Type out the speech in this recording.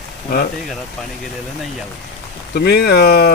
कोणाच्याही घरात पाणी गेलेलं नाही यावर. तुम्ही.